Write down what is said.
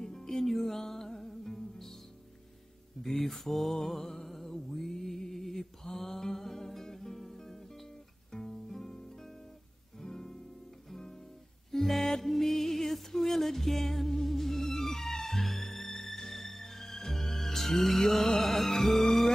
In your arms before we part. Let me thrill again to your caress.